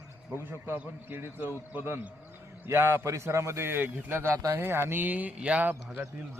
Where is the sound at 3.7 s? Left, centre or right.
Right.